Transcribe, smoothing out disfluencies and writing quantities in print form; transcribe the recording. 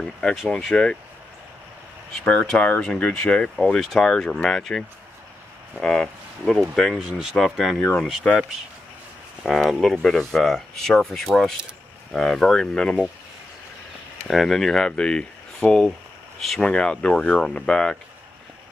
In excellent shape. Spare tires in good shape. All these tires are matching. Little dings and stuff down here on the steps. A little bit of surface rust, very minimal. And then you have the full swing out door here on the back.